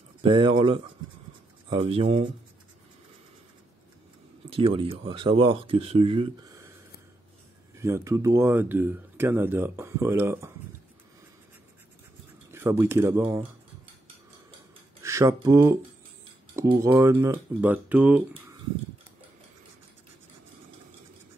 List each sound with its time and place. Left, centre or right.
0.2 s speech: centre
4.5 s speech: centre
7.8 s speech: centre
12.4 s speech: centre
15.0 s speech: centre